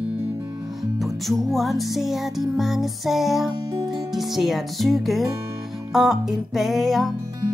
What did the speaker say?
På turen ser de mange sager. De ser en cykel og en bager.